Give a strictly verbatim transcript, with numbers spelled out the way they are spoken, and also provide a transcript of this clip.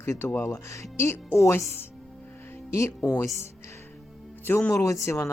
Квітувала. І ось, і ось. В цьому році вона.